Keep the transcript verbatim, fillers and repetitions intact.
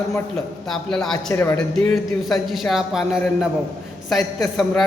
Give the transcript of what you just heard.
म्हटलं तर आपल्याला आश्चर्य वाटेल. दीड दिवसांची शाळा पाहणाऱ्यांना भाऊ साहित्य सम्राट.